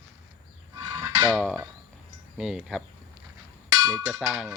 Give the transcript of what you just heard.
ก็ นี่ครับ นี่จะสร้าง